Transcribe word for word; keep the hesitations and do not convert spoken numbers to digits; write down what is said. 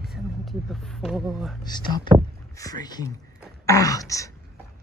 Something to before. Stop freaking out.